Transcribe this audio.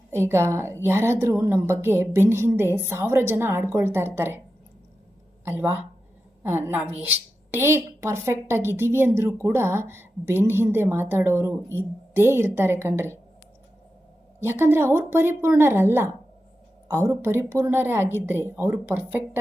ಈಗ ಯಾರಾದರೂ ನಮ್ಮ ಬಗ್ಗೆ ಬೆನ್ನ ಹಿಂದೆ 1000 ಜನ ಆಡ್ಕೊಳ್ತಾ ಇರ್ತಾರೆ ಅಲ್ವಾ? ನಾವು ಎಷ್ಟೇ ಪರ್ಫೆಕ್ಟಾಗಿದ್ದೀವಿ ಅಂದರೂ ಕೂಡ ಬೆನ್ನ ಹಿಂದೆ ಮಾತಾಡೋರು ಇದ್ದೇ ಇರ್ತಾರೆ ಕಣ್ರಿ. ಯಾಕಂದರೆ ಅವ್ರು ಪರಿಪೂರ್ಣರಲ್ಲ. ಅವರು ಪರಿಪೂರ್ಣರೇ ಆಗಿದ್ದರೆ, ಅವರು ಪರ್ಫೆಕ್ಟ್.